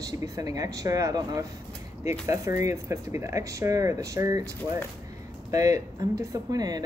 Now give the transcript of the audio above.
She'd be sending extra. I don't know if the accessory is supposed to be the extra or the shirt, what, but I'm disappointed.